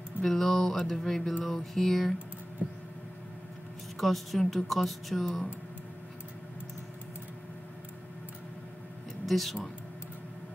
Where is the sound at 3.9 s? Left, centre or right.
Centre.